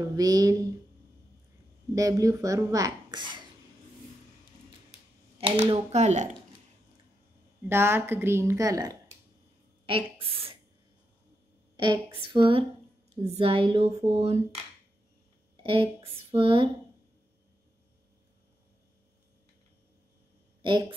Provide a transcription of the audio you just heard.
Whale, W for wax. Yellow color, dark green color. X, X for xylophone, X for X.